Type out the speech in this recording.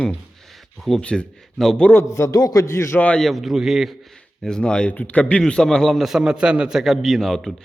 Ну, хлопці, наоборот, задок од'їжджає в других. Не знаю. Тут кабіну, саме головне, саме ценне — це кабіна. Отут.